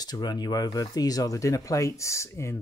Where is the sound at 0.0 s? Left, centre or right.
Left.